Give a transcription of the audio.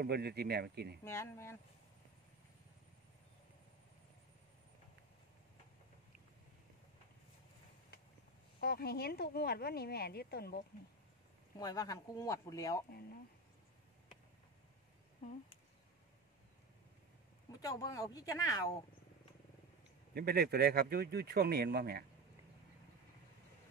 เบิ่นอยู่ที่แม่เมื่อกี้นี่ แม่น แม่น ออกให้เห็นทุกงวดบ่นี่แม่ อยู่ต้นบกนี่ หวยว่าหันคู่งวดพู้นแหล้ว แม่นเนาะ หมู่เจ้าเบิ่งเอา พิจารณาเอา นี่เป็นเลขตัวใดครับ อยู่ช่วงนี้เห็นบ่แม่